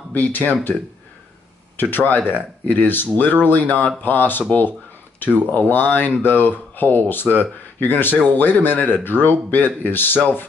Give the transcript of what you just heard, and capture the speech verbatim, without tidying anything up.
Be tempted to try that. It is literally not possible to align the holes. The, you're gonna say, well, wait a minute, a drill bit is self.